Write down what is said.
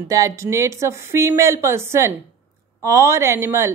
That denotes a female person or animal.